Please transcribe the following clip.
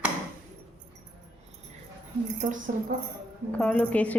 ತೋರ್ಸ್ ಸ್ವಲ್ಪ. ಕಾಳು ಕೇಸರಿ.